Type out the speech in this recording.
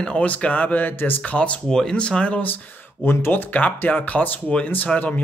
Ausgabe des Karlsruher Insiders und dort gab der Karlsruher Insider mir